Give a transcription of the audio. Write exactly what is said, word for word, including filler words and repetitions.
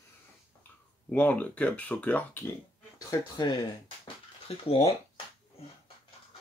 World Cup Soccer, qui est très très très courant.